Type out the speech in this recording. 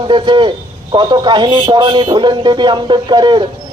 দেশে কত কাহিনী পড়নি ফুলেন দেবী আম্বেদকরের।